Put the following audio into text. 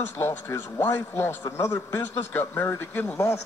Lost his wife, lost another business, got married again, lost.